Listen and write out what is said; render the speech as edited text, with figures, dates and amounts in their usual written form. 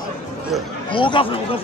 وقفنا.